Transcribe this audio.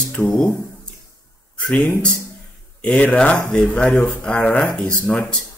To print error, the value of r is not